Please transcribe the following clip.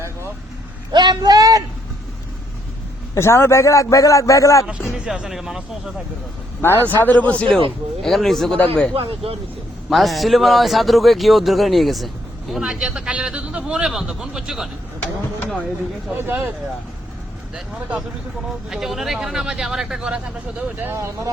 সামনে ব্যাগে রাখ, ব্যাগে রাখ, ব্যাগে রাখ। মানুষ ছাদের উপর ছিল, এখানে নিচে থাকবে। মানুষ ছিল মনে হয় ছাদের উপরে, কেউ উদ্ধার করে নিয়ে গেছে। ফোন আজ তো কাল রাতে তো ফোনে বন্ধ, ফোন করছে কোনে? আচ্ছা, ওনারা এখানে নামাজে আমার একটা ঘর আছে, আমরা শুধু ওটা।